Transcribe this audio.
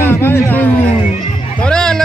Baila. Torele.